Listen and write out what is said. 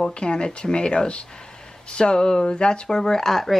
Can of tomatoes. So that's where we're at right.